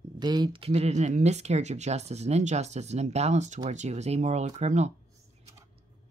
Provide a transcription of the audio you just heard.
They committed a miscarriage of justice, an injustice, an imbalance towards you. It was amoral or criminal.